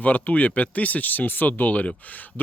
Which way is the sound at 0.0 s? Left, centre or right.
Left.